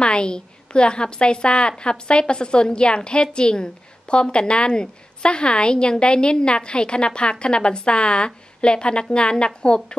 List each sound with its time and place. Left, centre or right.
0.0 s a woman's voice: left